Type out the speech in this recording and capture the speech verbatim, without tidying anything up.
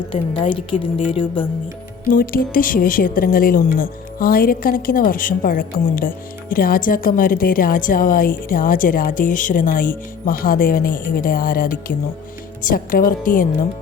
എന്തായിരിക്കും ഇതിന്റെ ഒരു ഭംഗി. നൂറ്റിയെട്ട് ശിവക്ഷേത്രങ്ങളിൽ ഒന്ന്. ആയിരക്കണക്കിന് വർഷം പഴക്കമുണ്ട്. രാജാക്കന്മാരുടെ രാജാവായി രാജരാജേശ്വരനായി മഹാദേവനെ ഇവിടെ ആരാധിക്കുന്നു. ചക്രവർത്തി എന്നും.